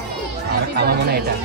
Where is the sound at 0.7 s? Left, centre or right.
Right.